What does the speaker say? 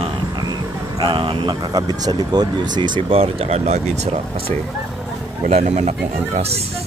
Nakakabit sa likod, yung sissy bar tsaka luggage rack kasi wala naman akong angkas.